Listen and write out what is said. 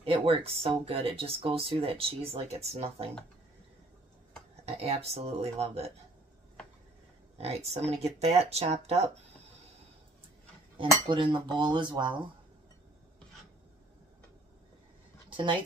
It works so good. It just goes through that cheese like it's nothing. I absolutely love it. All right, so I'm going to get that chopped up and put in the bowl as well. Tonight's